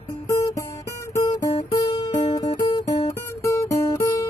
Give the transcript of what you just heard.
(no speech)